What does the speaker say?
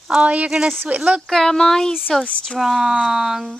Oh, you're gonna swim. Look, Grandma, he's so strong.